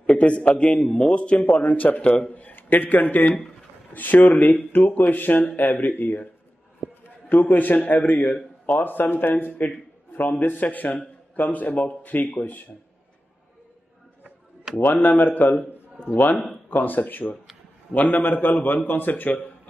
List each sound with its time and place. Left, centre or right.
0.0 s a man's voice: left
0.9 s a man's voice: left
7.2 s a man's voice: left
11.7 s speech: left
12.1 s a man's voice: left
14.8 s a man's voice: left